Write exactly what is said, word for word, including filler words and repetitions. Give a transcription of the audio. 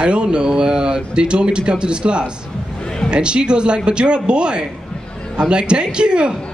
I don't know. Uh, they told me to come to this class. And she goes like, but you're a boy. I'm like, thank you.